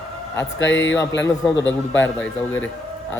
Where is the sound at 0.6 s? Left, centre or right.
Left.